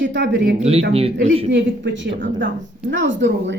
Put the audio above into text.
Табір, який Літній там відпочинок. Літній відпочинок, да, на оздоровлення.